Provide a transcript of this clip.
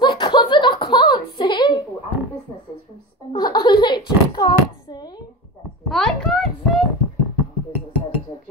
They're covered, I can't see. People and businesses from spending. I literally can't see. I can't see. Business editor.